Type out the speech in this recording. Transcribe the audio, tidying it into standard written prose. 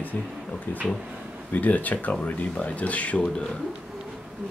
See, okay, so we did a checkup already, but I just show the.